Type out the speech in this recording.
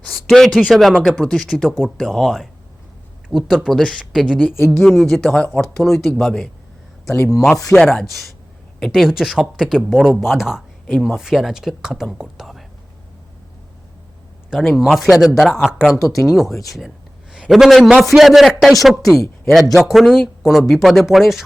State হিসেবে আমাকে প্রতিষ্ঠিত করতে হয়, উত্তরপ্রদেশকে যদি এগিয়ে নিয়ে যেতে হয় অর্থনৈতিকভাবে, তাহলে মাফিয়া রাজ এটাই হচ্ছে সবথেকে বড় বাধা। এই মাফিয়া রাজকে খতম করতে হবে, কারণ এই মাফিয়াদের দ্বারা আক্রান্ত তিনিও হয়েছিলেন। এবং এই মাফিয়াদের একটাই শক্তি, এরা যখনই কোনো বিপদে পড়ে।